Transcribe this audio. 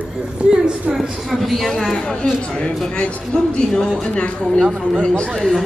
Nu aan start Gabriella Rutter bereidt Landino, een nakomeling van de hengst.